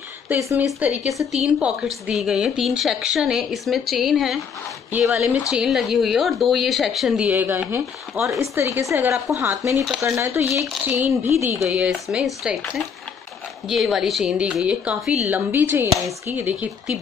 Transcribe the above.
तो इसमें इस तरीके से 3 पॉकेट्स दी गई हैं, 3 सेक्शन है। इसमें चेन है, ये वाले में चेन लगी हुई है और 2 ये सेक्शन दिए गए हैं। और इस तरीके से अगर आपको हाथ में नहीं पकड़ना है तो ये एक चेन भी दी गई है इसमें, इस टाइप से ये वाली चेन दी गई है। काफ़ी लंबी चेन है इसकी, ये देखिए इतनी।